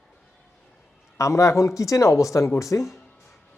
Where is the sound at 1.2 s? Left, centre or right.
Left.